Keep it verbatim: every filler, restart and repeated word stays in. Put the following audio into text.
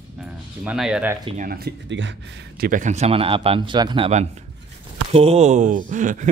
Nah, gimana ya reaksinya nanti ketika dipegang sama Nak Apan? Silakan Nak Apan. Oh.